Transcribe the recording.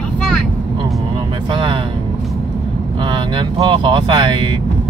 ฝรั่ง อ๋อหน่อไม้ฝรั่ง งั้นพ่อขอใส่